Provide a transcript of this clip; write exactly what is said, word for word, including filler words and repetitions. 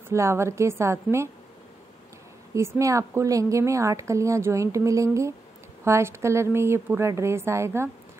Flower के साथ में। इसमें आपको लहंगे में आठ कलियां जॉइंट मिलेंगी। फर्स्ट कलर में ये पूरा ड्रेस आएगा।